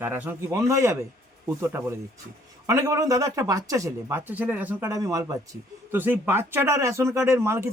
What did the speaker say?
তার রেশন কি বন্ধ হয়ে যাবে? উত্তরটা বলে দিচ্ছি। অনেকে বলবেন, দাদা একটা বাচ্চা ছেলে রেশন কার্ডে আমি মাল পাচ্ছি, তো সেই বাচ্চাটার রেশন কার্ডের মাল কি?